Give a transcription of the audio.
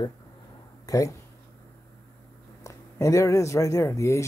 Okay. And there it is right there, the